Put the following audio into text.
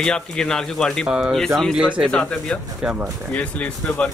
ये आपकी गिरनार की क्वालिटी, ये स्लीव्स वर्क के साथ है भैया। क्या बात है। ये स्लीव्स पे वर्क।